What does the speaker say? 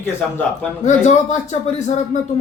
आहे समजा, पण म्हणजे जवळपासच्या परिसरात.